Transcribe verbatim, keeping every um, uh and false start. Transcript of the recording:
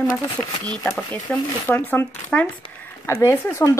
Más azuquita, porque son, sometimes, a veces son.